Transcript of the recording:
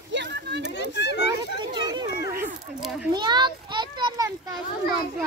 Մի հատ էդ էլ եմ տեսնում։